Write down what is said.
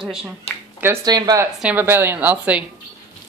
Go stand by Bailey and I'll see.